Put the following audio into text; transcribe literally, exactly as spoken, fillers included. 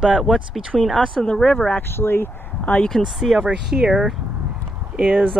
But what's between us and the river, actually, uh, you can see over here, is